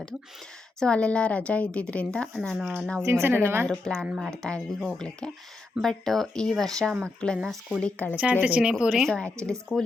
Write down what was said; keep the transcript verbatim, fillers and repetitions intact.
So ಅಲ್ಲೆಲ್ಲ ರಜಾ ಇದ್ದಿದ್ದರಿಂದ ನಾನು ನಾವು ಹೊರಗಡೆ ಪ್ಲ್ಯಾನ್ ಮಾಡ್ತಾಯಿದ್ವಿ ಹೋಗಲಿಕ್ಕೆ. ಬಟ್ ಈ ವರ್ಷ ಮಕ್ಕಳನ್ನು ಸ್ಕೂಲಿಗೆ ಕಳಿಸ್ಲೇಬೇಕು. So actually school.